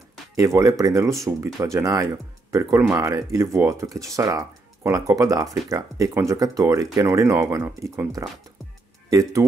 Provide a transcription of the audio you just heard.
e vuole prenderlo subito a gennaio per colmare il vuoto che ci sarà con la Coppa d'Africa e con giocatori che non rinnovano il contratto. E tu?